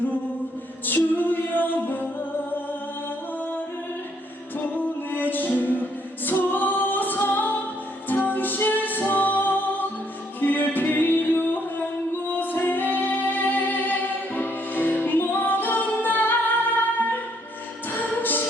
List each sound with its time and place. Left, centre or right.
0.9 s music: left
4.6 s music: left
5.8 s a capella: left
8.0 s music: left
18.2 s music: left